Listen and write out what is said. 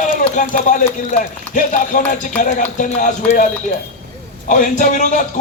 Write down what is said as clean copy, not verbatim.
लोकांचा बालेकिल्ला आहे हे दाखवण्याची खऱ्या अर्थाने आज वेळ आलेली आहे. अहो, यांच्या विरोधात.